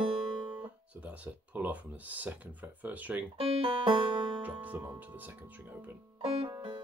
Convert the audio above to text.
So that's a pull off from the second fret first string, drop thumb onto the second string open.